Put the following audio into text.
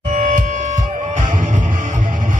(no speech)